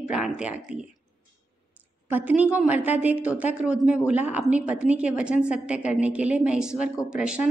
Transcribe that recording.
प्राण त्याग दिए। पत्नी को मरता देख तोता क्रोध में बोला, अपनी पत्नी के वचन सत्य करने के लिए मैं ईश्वर को प्रसन्न।